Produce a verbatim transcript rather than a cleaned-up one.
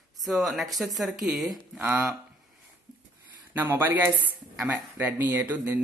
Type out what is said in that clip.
So next వచ్చేసరికి నా mobile guys, Mi Redmi A two.